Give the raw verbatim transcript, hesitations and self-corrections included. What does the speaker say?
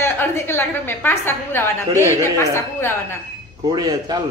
અડધી કલાક રમે, પાસા પૂરાવાના, બે ને પાસા પૂરાવાના. ઘોડીએ ચાલુ.